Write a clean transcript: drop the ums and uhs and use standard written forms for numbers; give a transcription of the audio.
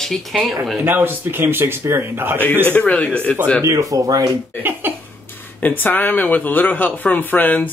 He can't win. And now it just became Shakespearean, dog. It really is. It's fucking beautiful writing. In time and with a little help from friends,